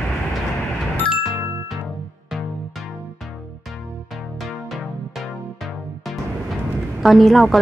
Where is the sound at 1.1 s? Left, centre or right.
Centre.